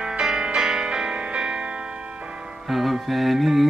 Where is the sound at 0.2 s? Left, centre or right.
Centre; by 1.7 s right.